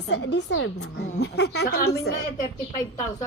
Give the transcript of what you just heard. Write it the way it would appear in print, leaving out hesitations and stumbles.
Deserve naman. Sa amin nga eh, 35,000.